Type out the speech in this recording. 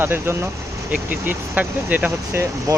তাদের জন্য একটি টিপস থাকবে, যেটা হচ্ছে।